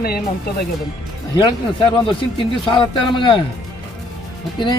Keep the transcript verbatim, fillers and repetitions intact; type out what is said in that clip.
ಏನು ಅಂತದಾಗ್ಯದ? ಹೇಳ್ತೀನಿ ಸರ್, ಒಂದು ವರ್ಷದ ತಿಂಡಿ ಸ್ವಾದತ್ತೆ ನಮಗೆ. ಮತ್ತೇನೇ.